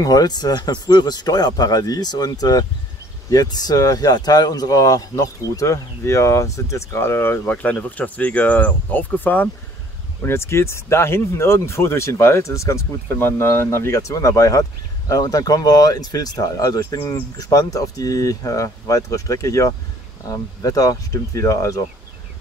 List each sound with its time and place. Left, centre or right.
0.0 s speech: left
10.2 s speech: left